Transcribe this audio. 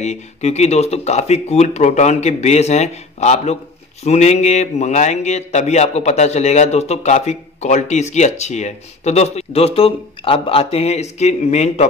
क्योंकि दोस्तों काफ़ी कूल प्रोटॉन के बेस हैं। आप लोग सुनेंगे, मंगाएंगे तभी आपको पता चलेगा दोस्तों, काफ़ी क्वालिटी इसकी अच्छी है। तो दोस्तों अब आते हैं इसके मेन टॉपिक।